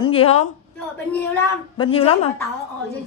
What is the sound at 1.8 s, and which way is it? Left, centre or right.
Speech, centre.